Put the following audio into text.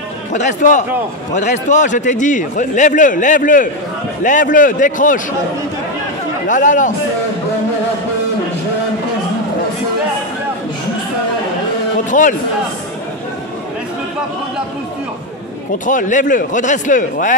Redresse-toi, redresse-toi, je t'ai dit. Lève-le, lève-le, lève-le, décroche. Là, là, là. Contrôle. Laisse-le pas prendre la posture. Contrôle, lève-le, redresse-le. Ouais.